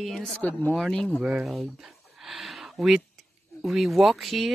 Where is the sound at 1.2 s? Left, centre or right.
Centre.